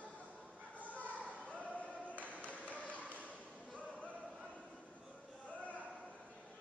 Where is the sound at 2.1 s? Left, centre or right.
Left.